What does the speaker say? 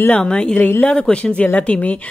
இல்லாமல் இதில் இல்லாத கொஷின்ஸ் எல்லாத்தையுமே.